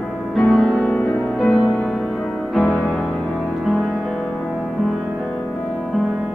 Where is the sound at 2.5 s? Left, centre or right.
Centre.